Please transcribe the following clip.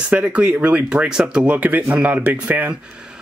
Aesthetically, it really breaks up the look of it, and I'm not a big fan.